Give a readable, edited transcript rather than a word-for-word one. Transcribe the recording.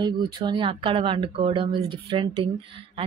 కూర్చొని అక్కడ వండుకోవడం is different thing. And.